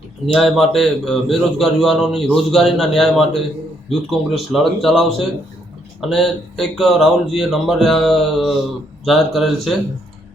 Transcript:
ન્યાય માટે, બેરોજગાર યુવાનોની રોજગારીના ન્યાય માટે યુથ કોંગ્રેસ લડત ચલાવશે. અને એક રાહુલજીએ નંબર જાહેર કરેલ છે.